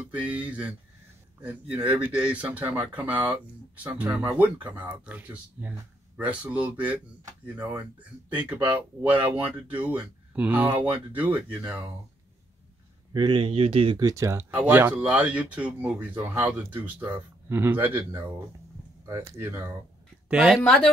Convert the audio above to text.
Things and every day sometime I come out and sometime I wouldn't come out. I just rest a little bit and think about what I wanted to do and how I wanted to do it. Really, you did a good job. I watched a lot of YouTube movies on how to do stuff because I didn't know. My mother.